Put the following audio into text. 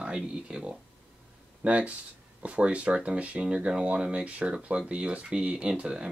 IDE cable. Next, before you start the machine, you're going to want to make sure to plug the USB into the